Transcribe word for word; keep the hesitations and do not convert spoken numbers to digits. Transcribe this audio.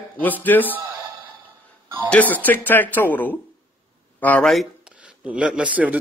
What's this? This is Tic-Tac-Total. All right. Let, let's see if